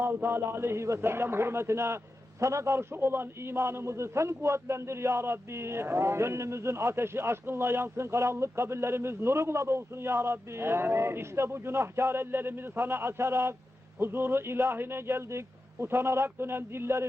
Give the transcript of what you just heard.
Teala aleyhi ve sellem hürmetine sana karşı olan imanımızı sen kuvvetlendir ya Rabbi. Gönlümüzün ateşi aşkınla yansın, karanlık kabirlerimiz nurunla dolsun ya Rabbi. İşte bu günahkar ellerimizi sana açarak huzuru ilahine geldik. Utanarak dönen dillerimizi